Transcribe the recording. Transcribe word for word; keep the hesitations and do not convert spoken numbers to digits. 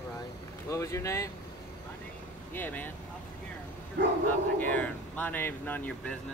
Right. What was your name? My name? Yeah, man. Officer Garen. Officer Garen. My name's none of your business.